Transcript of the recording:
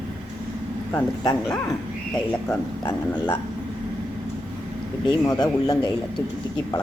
உட்காந்துக்கிட்டாங்களா? கையில் உட்காந்துக்கிட்டாங்க நல்லா. இப்படி உள்ளங்கையில் தூக்கி தூக்கி.